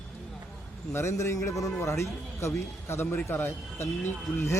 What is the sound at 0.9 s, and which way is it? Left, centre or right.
A man's voice, left.